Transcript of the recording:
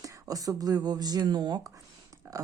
особливо в жінок.